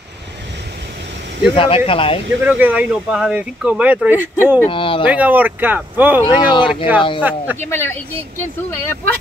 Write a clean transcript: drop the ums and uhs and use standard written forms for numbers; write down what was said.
Yo creo que de ahí no pasa de 5 metros y ¡pum! Nada. Venga, Borca, ¡pum! Venga, Borca. ¿Y quién sube después?